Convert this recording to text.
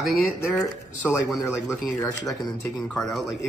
Having it there, so like when they're like looking at your extra deck and then taking a card out, like if